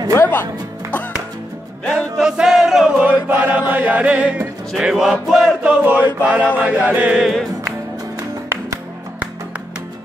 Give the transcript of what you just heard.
¡Hueva! De Alto Cerro voy para Mayarí, llego a Puerto voy para Mayarí.